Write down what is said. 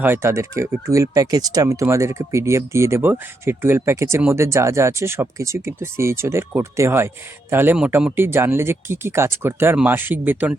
হয় তাদেরকে। ওই 12 প্যাকেজটা আমি তোমাদেরকে PDF দিয়ে দেবো। সেই 12 প্যাকেজের মধ্যে যা যা আছে সব কিছু কিন্তু সিএইচওদের করতে হয়। তাহলে মোটামুটি জানলে যে কী কী কাজ করতে হয়। আর মাসিক বেতন।